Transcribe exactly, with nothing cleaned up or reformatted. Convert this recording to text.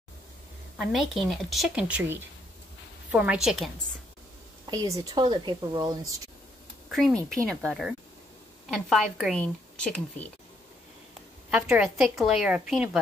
I'm making a chicken treat for my chickens. I use a toilet paper roll and creamy peanut butter and five grain chicken feed. After a thick layer of peanut butter,